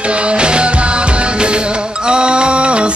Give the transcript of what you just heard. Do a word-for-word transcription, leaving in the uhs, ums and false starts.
The hell out of here. Oh.